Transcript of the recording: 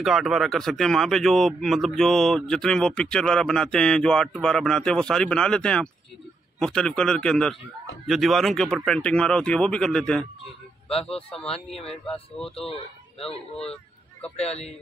का आर्ट वगैरह कर सकते हैं वहाँ पे, जो मतलब जो जितने वो पिक्चर वगैरह बनाते हैं, जो आर्ट वगैरह बनाते हैं, वो सारी बना लेते हैं आप? जी। मुख्तलिफ कलर के अंदर जो दीवारों के ऊपर पेंटिंग वगैरह होती है वो भी कर लेते हैं? जी, बस वो सामान नहीं है मेरे पास, वो तो मैं वो कपड़े वाली।